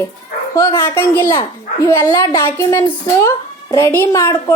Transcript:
ಹೋಗಿ ಹಾಕಂಗಿಲ್ಲ. ಇವೆಲ್ಲ documents ready ಮಾಡ್ಕೊ.